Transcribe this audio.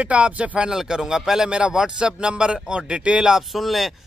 आपसे फाइनल करूंगा। पहले मेरा व्हाट्सएप नंबर और डिटेल आप सुन लें।